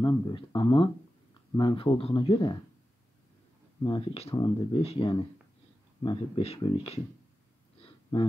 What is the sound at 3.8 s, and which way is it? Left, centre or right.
Speech, centre.